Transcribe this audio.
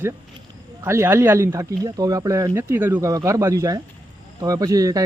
છે. ખાલી હાલી હાલીને થાકી ગયા. તો હવે આપણે નક્કી કર્યું કે હવે ઘર બાજુ જાય. તો હવે પછી કાંઈ.